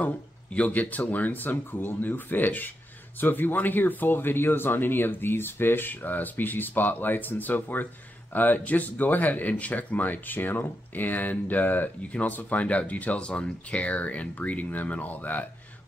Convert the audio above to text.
You'll get to learn some cool new fish. So if you want to hear full videos on any of these fish, species spotlights and so forth, just go ahead and check my channel, and you can also find out details on care and breeding them and all that.